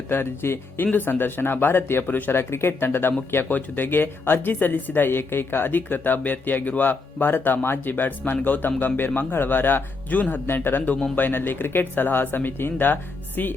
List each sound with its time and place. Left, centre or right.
0.1 s speech: left
0.8 s speech: left
2.3 s speech: left
10.4 s speech: left